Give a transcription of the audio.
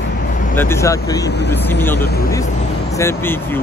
Il a déjà accueilli plus de 6 millions de touristes. C'est un pays qui est